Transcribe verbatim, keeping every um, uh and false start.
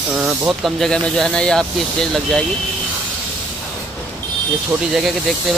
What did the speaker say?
बहुत कम जगह में जो है ना ये आपकी स्टेज लग जाएगी। ये छोटी जगह के देखते हुए।